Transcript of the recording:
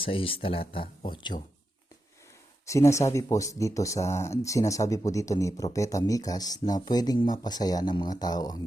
6 talata 8. Sinasabi po dito ni Propeta Mikas na pwedeng mapasaya ng mga tao ang